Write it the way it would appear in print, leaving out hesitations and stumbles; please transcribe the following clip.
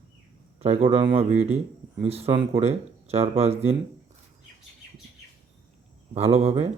Trichoderma viride মিশ্রণ করে 4-5 দিন ভালোভাবে।